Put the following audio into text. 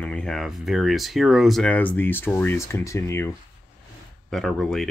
And we have various heroes as the stories continue that are related.